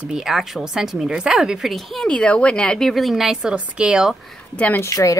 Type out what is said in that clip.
To be actual centimeters. That would be pretty handy though, wouldn't it? It'd be a really nice little scale demonstrator.